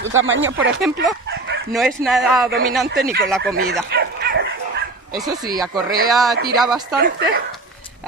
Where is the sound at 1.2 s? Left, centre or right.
Right.